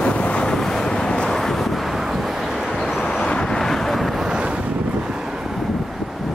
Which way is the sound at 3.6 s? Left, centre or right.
Centre.